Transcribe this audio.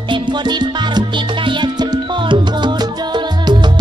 Tempo di parki kaya cepon bodol.